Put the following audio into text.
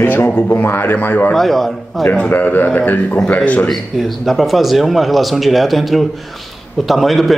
Ocupa uma área maior, maior dentro daquele complexo ali. Isso. Dá para fazer uma relação direta entre o tamanho do